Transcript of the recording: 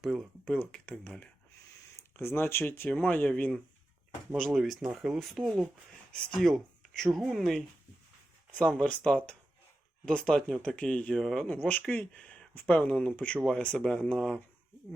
пилок і так далі. Значить, має він можливість нахилу столу, стіл чугунний, сам верстат достатньо такий, ну, важкий, впевнено почуває себе на